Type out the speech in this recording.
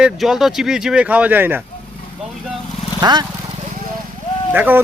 জল তো চিবিয়ে চিবিয়ে খাওয়া যায় না। হ্যাঁ দেখো।